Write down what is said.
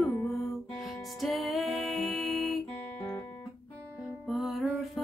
Will stay. Butterfly.